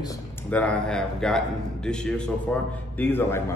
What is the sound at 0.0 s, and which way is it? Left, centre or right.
A man's voice, centre.